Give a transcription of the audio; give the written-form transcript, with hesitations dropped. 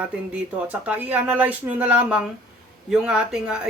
Natin dito. At saka i-analyze nyo na lamang yung ating